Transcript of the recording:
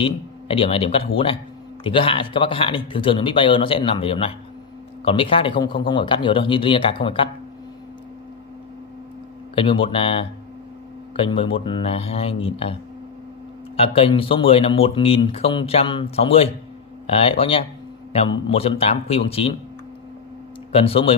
Cái điểm này điểm cắt hú này thì cứ hạ, các bác cứ hạ đi, thường thường là mic Bayer nó sẽ nằm ở điểm này, còn mic khác thì không không không phải cắt nhiều đâu, như Rinacard không phải cắt. Kênh 11 là 2000 kênh số 10 là 1060. Đấy bác nhá, là 1.8 Q bằng 9. Kênh số 10.